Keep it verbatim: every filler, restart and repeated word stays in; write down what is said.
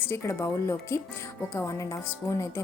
Next ఇక్కడ బౌల్లోకి ఒక one and half spoon అయితే.